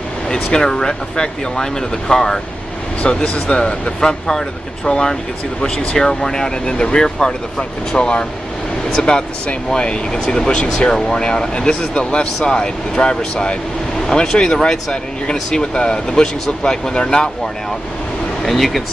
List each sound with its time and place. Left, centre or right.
0.3 s speech: centre
3.1 s speech: left
18.4 s speech: centre